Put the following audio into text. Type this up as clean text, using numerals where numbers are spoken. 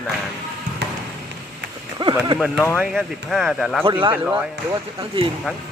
นาน เหมือนน้อยแค่15แต่รับจริง คนละหรือว่า เป็นร้อย หรือว่าทั้งทีม ทั้ง